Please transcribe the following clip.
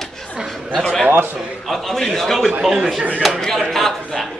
That's awesome. Please go with Polish if you're going. We got a path for that.